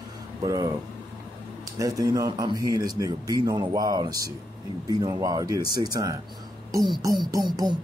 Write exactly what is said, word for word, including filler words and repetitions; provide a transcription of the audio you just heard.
But uh, next thing you know, I'm hearing this nigga beating on the wall and shit. He beating on the wall. He did it six times. Boom, boom, boom, boom.